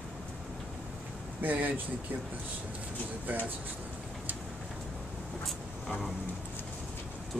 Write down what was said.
Mary Ann kempas, is it bad stuff.